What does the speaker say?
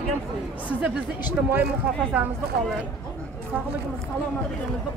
Sizni bizni ijtimoiy muhofazamizni olib, sog'ligimizni, salomatligimizni.